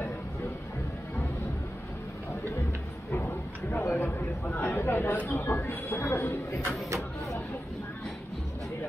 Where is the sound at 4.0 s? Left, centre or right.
Left.